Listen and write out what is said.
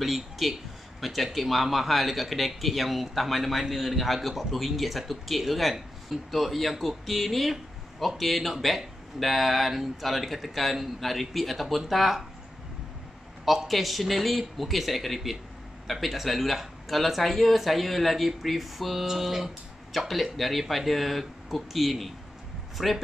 Beli kek macam kek mahal-mahal dekat kedai kek yang entah mana-mana dengan harga RM40 satu kek tu kan. Untuk yang cookie ni, okay, not bad. Dan kalau dikatakan nak repeat ataupun tak, occasionally mungkin saya akan repeat. Tapi tak selalulah. Kalau saya, saya lagi prefer coklat daripada cookie ni. Frappe.